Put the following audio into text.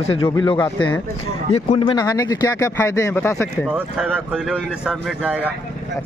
से जो भी लोग आते हैं, ये कुंड में नहाने के क्या क्या फायदे हैं बता सकते हैं? बहुत फायदा, खुजली उजली सब मिट जाएगा।